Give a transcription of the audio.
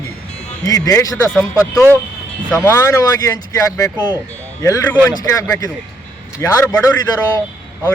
ಈ ದೇಶದ ಸಂಪತ್ತು ಸಮಾನವಾಗಿ ಹಂಚಿಕೆ ಆಗಬೇಕು, ಎಲ್ರಿಗೂ ಹಂಚಿಕೆ ಆಗಬೇಕಿದು. ಯಾರು ಬಡವರಿದ್ದಾರೋ.